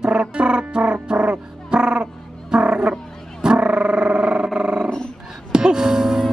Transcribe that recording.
Poof.